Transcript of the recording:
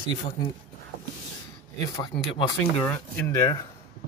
See if I can get my finger in there.